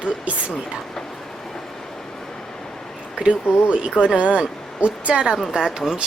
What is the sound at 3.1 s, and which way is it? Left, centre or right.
Speech, right.